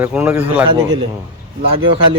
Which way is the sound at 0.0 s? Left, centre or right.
Centre.